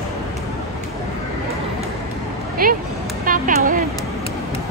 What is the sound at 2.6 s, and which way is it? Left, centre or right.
Speech, right.